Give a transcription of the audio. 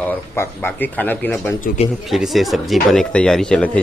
और बाकी खाना पीना बन चुके हैं, फिर से सब्जी बने की तैयारी चलत हे।